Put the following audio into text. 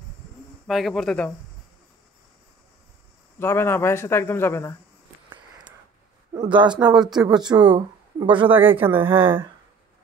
ভাইকে পড়তে দাও। যাবে না, ভাইয়ের সাথে একদম যাবে না। যাস না বলছি পচু, বসে থাক এখানে। হ্যাঁ।